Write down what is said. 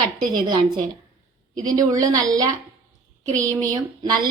Cut ചെയ്ത് കാണിച്ചു തരാം. ഇതിന്റെ ഉള്ളിൽ നല്ല ക്രീമിയും നല്ല